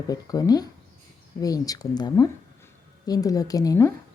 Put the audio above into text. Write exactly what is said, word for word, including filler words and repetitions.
పెట్టుకొని వేయించుకుందాము. ఇందులోకి నేను.